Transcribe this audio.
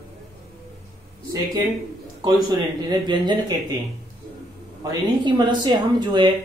Second consonant, इन्हें व्यंजन कहते हैं। और इन्हीं की मदद से हम जो है।